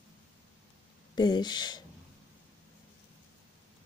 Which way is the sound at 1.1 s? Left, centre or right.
Centre.